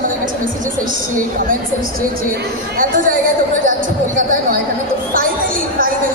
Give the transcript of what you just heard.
আমাদের কাছে মেসেজেস এসছে, কমেন্টস এসছে যে এত জায়গায় তোমরা যাচ্ছ, কলকাতায় নয় কেন? তো ফাইনালি।